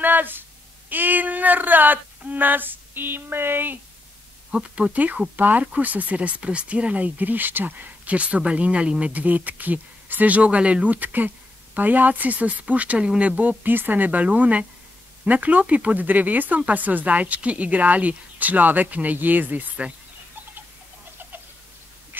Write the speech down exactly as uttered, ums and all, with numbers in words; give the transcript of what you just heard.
Nas in rad nas imej. Ob poteh v parku so se razprostirala igrišča, kjer so balinali medvedki, se žogale lutke, pajaci so spuščali v nebo pisane balone, na klopi pod drevesom pa so zajčki igrali Človek ne jezi se.